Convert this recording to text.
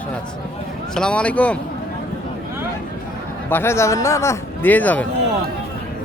শোনাচ্ছে। সালাম আলাইকুম। বাসায় যাবেন না, না দিয়ে যাবেন?